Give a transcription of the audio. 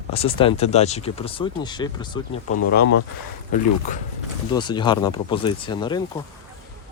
Асистенти, датчики присутні, ще й присутня панорама люк. Досить гарна пропозиція на ринку.